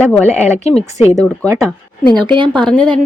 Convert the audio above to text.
നല്ലപോലെ ഇളക്കി മിക്സ് ചെയ്ത് കൊടുക്കുക കേട്ടോ. നിങ്ങൾക്ക് ഞാൻ പറഞ്ഞു തരേണ്ട.